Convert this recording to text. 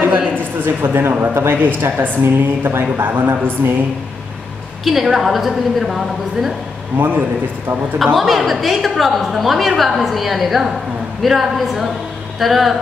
युवाले त्यस्तो चाहिँ खोज्दैन होला, तपाईँकै स्ट्याटस मिल्ने, तपाईँको भावना बुझ्ने। किन एउटा हलो ज्योतिले मेरो भावना बुझ्दैन? मम्मीहरूले त्यस्तो त अब मम्मीहरूको त्यही त प्रब्लम छ त, मम्मीहरूको आफ्नै छ यहाँनिर, मेरो आफ्नै छ। तर।